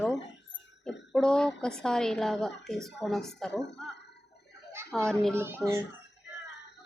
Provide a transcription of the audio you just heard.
ఎప్పుడో ఒకసారి ఇలాగా తీసుకొని వస్తారు 6 నెలలకు.